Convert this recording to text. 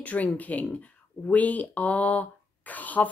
Drinking, we are